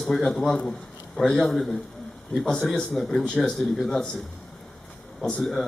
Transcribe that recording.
И отвагу, проявленные непосредственно при участии ликвидации.